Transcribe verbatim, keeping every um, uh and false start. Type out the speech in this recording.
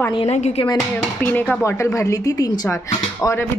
पानी है ना, क्योंकि मैंने पीने का बॉटल भर ली थी तीन चार, और अभी।